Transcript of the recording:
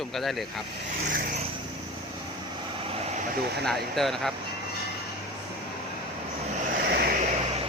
ชมกันได้เลยครับ มาดูขนาดอินเตอร์นะครับ